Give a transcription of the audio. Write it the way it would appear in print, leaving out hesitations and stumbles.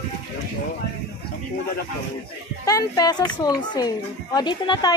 Yan po. 10 na lang po. 10 pesos wholesale. O, dito na tayo.